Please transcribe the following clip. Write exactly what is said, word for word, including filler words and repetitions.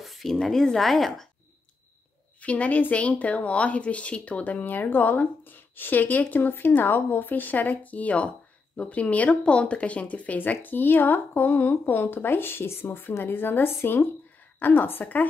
Finalizar ela. Finalizei, então, ó, revesti toda a minha argola. Cheguei aqui no final, vou fechar aqui, ó, no primeiro ponto que a gente fez aqui, ó, com um ponto baixíssimo, finalizando assim a nossa carreira.